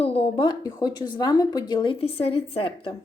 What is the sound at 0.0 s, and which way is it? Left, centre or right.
A woman's voice, centre.